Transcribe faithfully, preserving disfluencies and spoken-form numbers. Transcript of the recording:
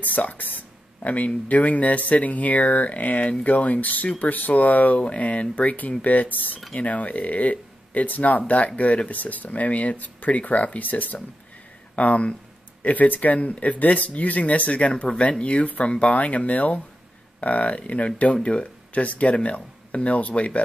Sucks. I mean, doing this, sitting here and going super slow and breaking bits, you know, it it's not that good of a system. I mean, it's a pretty crappy system. Um, if it's gonna, if this using this is gonna prevent you from buying a mill, uh, you know, don't do it. Just get a mill. A mill's way better.